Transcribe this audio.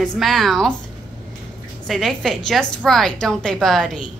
His mouth. Say they fit just right, don't they, buddy?